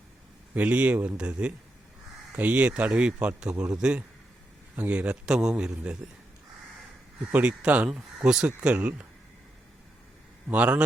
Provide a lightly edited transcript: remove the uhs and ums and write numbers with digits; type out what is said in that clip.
வெளியே வந்தது. கையை தடவி பார்த்த பொழுது அங்கே இரத்தமும் இருந்தது. இப்படித்தான் கொசுக்கள் மரண.